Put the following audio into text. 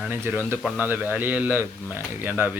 Manager வந்து பண்ணாத வேலையே இல்லை. ஏன்டா.